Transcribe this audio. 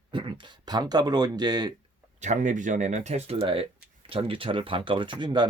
반값으로 이제 장내 비전에는 테슬라의 전기차를 반값으로 줄인다는.